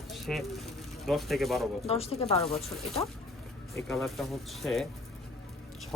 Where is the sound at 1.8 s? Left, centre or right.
Centre.